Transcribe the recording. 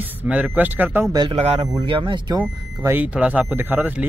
मैं रिक्वेस्ट करता हूँ, बेल्ट लगाना भूल गया मैं, क्यों कि भाई थोड़ा सा आपको दिखा रहा था इसलिए।